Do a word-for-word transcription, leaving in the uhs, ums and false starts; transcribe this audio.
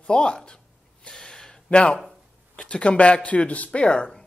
thought. Now, to come back to despair,